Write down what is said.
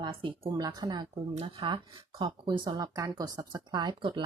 ราศีกุมลัคนากุมนะคะ ขอบคุณสำหรับการกด subscribe กด